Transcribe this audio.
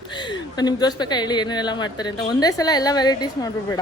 ನಿಮ್ಗೆ ತೋರಿಸ್ಬೇಕಾ ಹೇಳಿ ಏನೇನೆಲ್ಲ ಮಾಡ್ತಾರೆ ಅಂತ. ಒಂದೇ ಸಲ ಎಲ್ಲ ವೆರೈಟೀಸ್ ಮಾಡ್ಬಿಡ್ಬೇಡ.